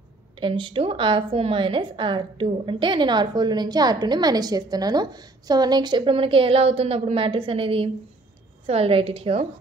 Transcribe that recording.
Tends to R4 minus R2. అంటే నేను are ఫోర్లో నుంచి ఆర్ టూని మైనస్ చేస్తున్నాను. సో నెక్స్ట్ ఇప్పుడు మనకి ఎలా అవుతుంది అప్పుడు మ్యాట్రిక్స్ అనేది? So I'll write it here.